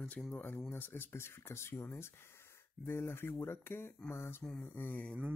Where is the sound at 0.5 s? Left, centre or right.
Left.